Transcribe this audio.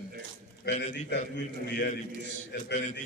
Benedicta tu in mulieribus, et benedictus.